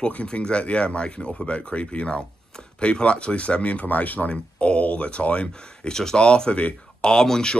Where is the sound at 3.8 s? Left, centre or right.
Left.